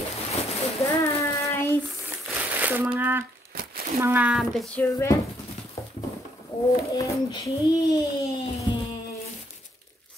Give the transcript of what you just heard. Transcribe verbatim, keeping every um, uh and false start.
So guys, so mga mga besure, O M G.